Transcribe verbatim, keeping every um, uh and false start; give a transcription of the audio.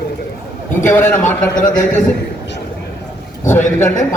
ఇంకెవరైనా మాట్లాడతారా దయచేసి? సో ఎందుకంటే.